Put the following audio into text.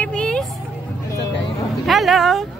Babies. Hello.